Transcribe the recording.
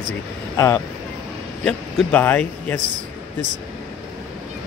Yep, goodbye. Yes, this.